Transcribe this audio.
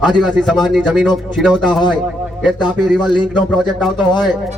આદિવાસી સમાજની જમીનો છીનવતા હોય, એ તાપી રિવર લિંકનો પ્રોજેક્ટ આવતો હોય.